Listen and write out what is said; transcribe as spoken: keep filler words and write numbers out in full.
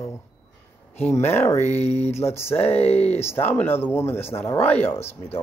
He married, let's say, stam another woman that's not Arayos.